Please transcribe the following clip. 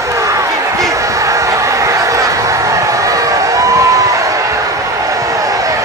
Aquí, aquí.